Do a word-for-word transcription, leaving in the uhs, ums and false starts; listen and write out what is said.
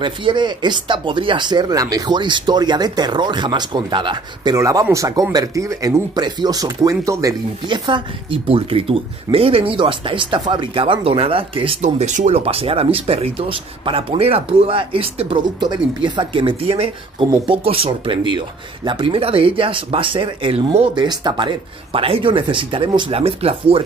Refiere, esta podría ser la mejor historia de terror jamás contada, pero la vamos a convertir en un precioso cuento de limpieza y pulcritud. Me he venido hasta esta fábrica abandonada, que es donde suelo pasear a mis perritos, para poner a prueba este producto de limpieza que me tiene como poco sorprendido. La primera de ellas va a ser el moho de esta pared. Para ello necesitaremos la mezcla fuerte.